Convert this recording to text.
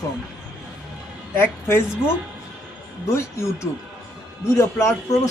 এক ফেসবুক, দুই ইউটিউব, দুইটা প্ল্যাটফর্ম।